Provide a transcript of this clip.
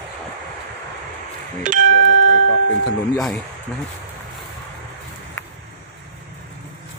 ครับ นี่เดินออกไปก็เป็นถนนใหญ่นะครับ